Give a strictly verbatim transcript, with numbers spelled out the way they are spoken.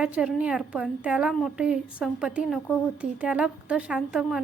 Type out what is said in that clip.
चरणी अर्पण. त्याला मोठी संपत्ती नको होती. त्याला फक्त शांत मन.